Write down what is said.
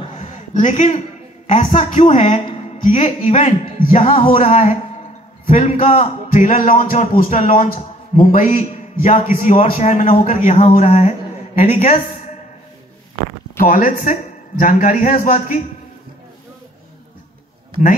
लेकिन ऐसा क्यों है कि ये इवेंट यहां हो रहा है? फिल्म का ट्रेलर लॉन्च और पोस्टर लॉन्च मुंबई या किसी और शहर में ना होकर यहां हो रहा है। Any guess? College से जानकारी है इस बात की? नहीं।